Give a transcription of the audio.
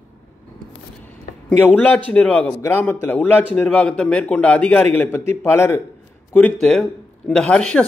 இங்கே உள்ளாட்சி நிர்வாகம், கிராமத்தில் உள்ளாட்சி நிர்வாகத்தை மேற்கொண்ட அதிகாரிகளை பற்றி பலர் குறித்து இந்த ஹர்ஷ